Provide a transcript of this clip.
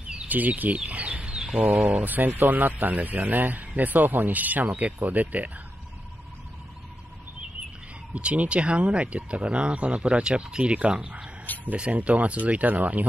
一時期、こう、戦闘になったんですよね。で、双方に死者も結構出て、1日半ぐらいって言ったかな、このプラチャプキリカンで戦闘が続いたのは、日本